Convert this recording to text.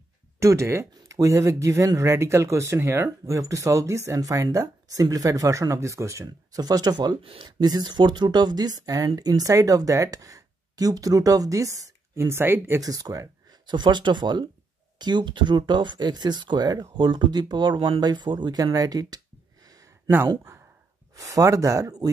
Today we have a given radical question here. We have to solve this and find the simplified version of this question. So first of all, this is fourth root of this, and inside of that cube root of this inside x square. So first of all, cube root of x square whole to the power 1 by 4, we can write it. Now further we